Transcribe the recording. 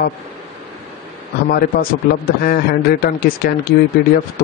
आप हमारे पास उपलब्ध हैं हैंड रिटन की स्कैन की हुई PDF, तो।